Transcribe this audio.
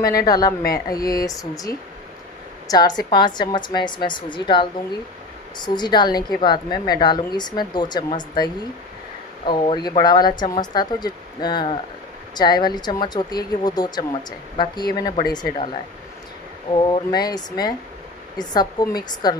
मैंने डाला ये सूजी, 4 से 5 चम्मच मैं इसमें सूजी डाल दूँगी। सूजी डालने के बाद में मैं डालूँगी इसमें 2 चम्मच दही, और ये बड़ा वाला चम्मच था तो जो चाय वाली चम्मच होती है कि वो 2 चम्मच है, बाकी ये मैंने बड़े से डाला है। और मैं इसमें इस सबको मिक्स कर।